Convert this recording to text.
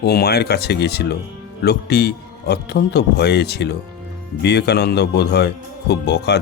ও মায়ের কাছে গিয়েছিল। লোকটি অত্যন্ত ভয়ে ছিল। বিবেকানন্দ বোধহয় খুব বকা।